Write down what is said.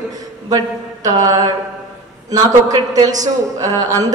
But నాకు ఒక్కటి తెలుసు, అందరు.